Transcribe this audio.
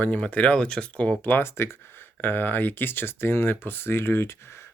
Матеріали, частково пластик, а якісь частини посилюють.